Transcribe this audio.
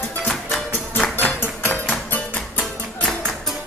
(no speech)